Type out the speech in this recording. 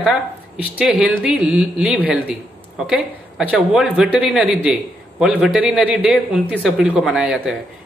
था? Stay healthy live healthy. Okay, अच्छा, world veterinary day, world veterinary day 29 अप्रैल को मनाया जाता है।